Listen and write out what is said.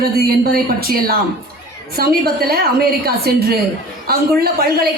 என்பதை பற்றியெல்லாம் சமீபத்தில் அமெரிக்கா சென்று அங்குள்ள பல்கலை.